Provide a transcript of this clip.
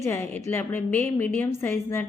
જાય એટલે આપણે બે મીડિયમ સાઇઝના.